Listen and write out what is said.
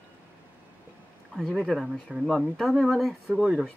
初めて食べましたけど、まあ見た目はね、すごい色し